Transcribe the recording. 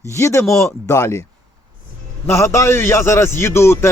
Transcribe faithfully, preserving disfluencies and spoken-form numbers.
Їдемо далі. Нагадаю, я зараз їду.